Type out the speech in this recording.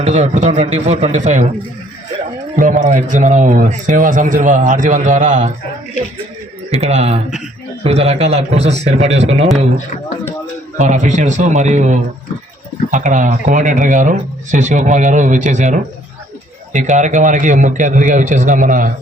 2024-25లో మనం సేవా సమితి RG1 ద్వారా ఇక్కడ వివిధ రకాల కోర్సెస్ ఏర్పాటు చేసుకున్నాం. వారి అఫీషియల్స్ మరియు అక్కడ కోఆర్డినేటర్ గారు శ్రీ శివకుమార్ గారు విచ్చేశారు. ఈ కార్యక్రమానికి ముఖ్య అతిథిగా విచ్చేసిన మన.